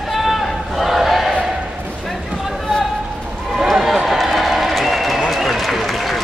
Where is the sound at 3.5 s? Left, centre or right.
Centre.